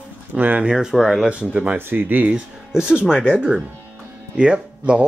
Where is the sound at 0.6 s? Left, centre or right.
Centre.